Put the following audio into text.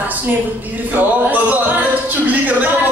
Fashionable, beautiful. मजा आ रहा है चुगली करने का।